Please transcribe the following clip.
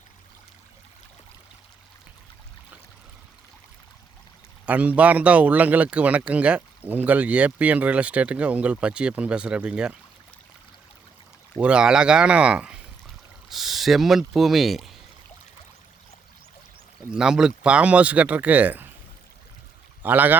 அன்பார்ந்த உள்ளங்களுக்கு வணக்கங்க. உங்கள் ஏபிஎன் ரியல் எஸ்டேட்டுங்க. உங்கள் பச்சையப்பன் பேசுகிறேன் அப்படிங்க. ஒரு அழகான செம்மண் பூமி நம்மளுக்கு ஃபார்ம் ஹவுஸ் கட்டுறதுக்கு அழகான.